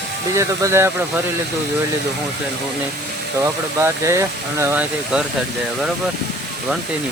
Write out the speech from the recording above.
બીજે તો બધા આપણે ફરી લીધું, જોઈ લીધું શું છે ને શું નહીં. તો આપણે બહાર જઈએ અને અહીંથી ઘર સાઈડ જઈએ, બરાબર? કન્ટિન્યુ.